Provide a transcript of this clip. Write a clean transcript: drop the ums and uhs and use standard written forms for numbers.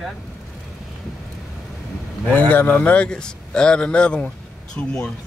We ain't got no nuggets. Add another one. Two more.